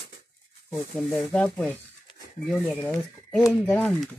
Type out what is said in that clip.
Porque en verdad, pues, yo le agradezco en grande.